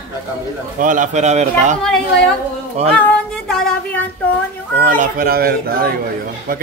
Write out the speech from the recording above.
La Camila. Ojalá fuera verdad. Mira cómo le digo yo. Ojalá. ¿A dónde está David Antonio? Ojalá fuera verdad, digo yo.